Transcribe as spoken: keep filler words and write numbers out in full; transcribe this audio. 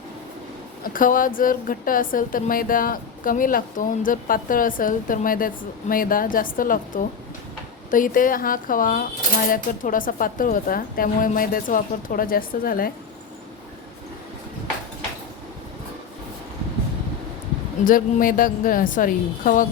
खवा जर घट्ट असेल तर मैदा कमी लागतो, जर पातळ असेल तर मैद्याचं मैदा जास्त लागतो. तर इथे हा खवा माझ्याकडे थोडासा पातळ होता, त्यामुळे मैद्याचा वापर थोडा जास्त झाला आहे. जर मैदा सॉरी खवा.